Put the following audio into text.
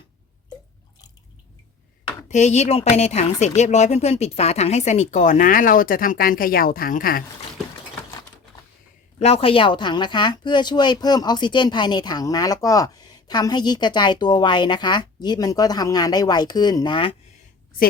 เทยีสต์ลงไปในถังเสร็จเรียบร้อยเพื่อนๆปิดฝาถังให้สนิทก่อนนะ เราจะทำการเขย่าถังค่ะ เราเขย่าถังนะคะ เพื่อช่วยเพิ่มออกซิเจนภายในถังนะ แล้วก็ทำให้ยีสต์กระจายตัวไวนะคะ ยีสต์มันก็ทำงานได้ไวขึ้นนะ เสร็จ